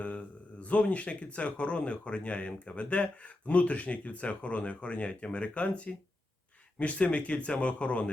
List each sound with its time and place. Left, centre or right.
0.0 s speech: left